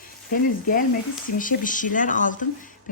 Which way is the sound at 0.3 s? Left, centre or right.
Left.